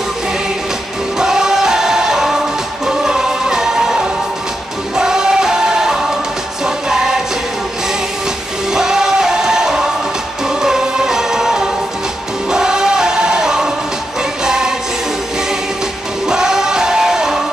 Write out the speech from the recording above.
Came. Whoa, whoa, whoa, so glad you came. Whoa, whoa, whoa, we're glad you came. Whoa.